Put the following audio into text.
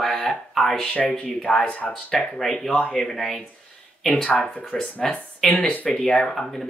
Where I showed you guys how to decorate your hearing aids in time for Christmas. In this video, I'm going to